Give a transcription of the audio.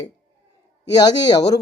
అది ఎవరు?